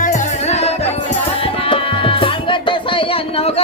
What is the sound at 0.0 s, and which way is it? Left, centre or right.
Music, left.